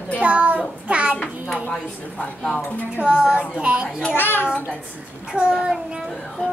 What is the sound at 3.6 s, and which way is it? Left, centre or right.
Speech, right.